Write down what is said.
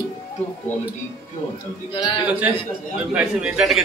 Top quality pure haldi. ଠିକ୍ ଅଛେ, ମୁଇଁ ବି ଖାଇସି, ମିର୍ଚା ଟିକେ।